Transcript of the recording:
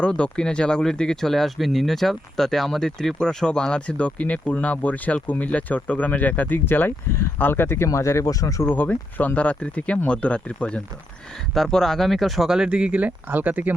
দক্ষিণের জেলাগুলির দিকে চলে আসবে নিম্নচাপ। তাতে আমাদের ত্রিপুরা সহ বাংলাদেশের দক্ষিণে খুলনা, বরিশাল, কুমিল্লা, চট্টগ্রামের একাধিক জেলায় হালকা থেকে মাঝারি বর্ষণ শুরু হবে সন্ধ্যা রাত্রি থেকে মধ্যরাত্রি পর্যন্ত। তারপর আগামীকাল সকালের দিকে গেলে হালকা থেকে